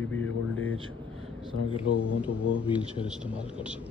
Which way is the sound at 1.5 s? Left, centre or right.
Right.